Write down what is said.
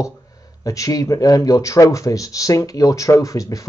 achievement, your trophies, sync your trophies before.